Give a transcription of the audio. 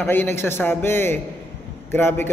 Kayo nagsasabi. Grabe.